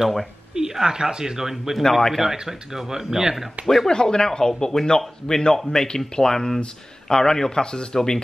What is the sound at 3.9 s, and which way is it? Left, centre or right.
Speech, left.